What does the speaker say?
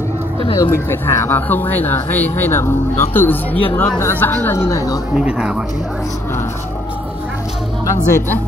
Cái này là mình phải thả vào không hay là nó tự nhiên nó đã rãi ra như này rồi? Mình phải thả vào chứ. À. Đang dệt đấy.